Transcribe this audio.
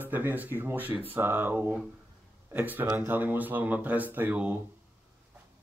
Vinskih mušica u eksperimentalnim uslovima prestaju.